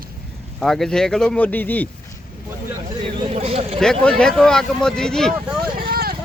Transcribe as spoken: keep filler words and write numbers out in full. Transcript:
अग्ग सेक लो मोदी दी, Seiko Seiko अग्ग मोदी दी।